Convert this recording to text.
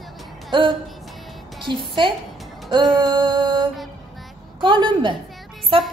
E qui fait E. Quand le M.